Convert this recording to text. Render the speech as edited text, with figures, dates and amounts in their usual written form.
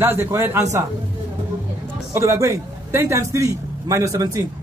That's the correct answer. Okay, we're going. 10 times 3 minus 17.